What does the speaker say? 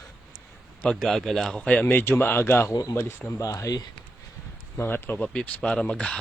Paggagala ko. Kaya medyo maaga akong umalis ng bahay, mga tropa pips, para mag